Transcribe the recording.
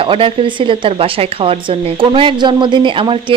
Order করেছিল তার বাসায় খাওয়ার জন্য। কোনো এক জন্মদিনে আমার কেক।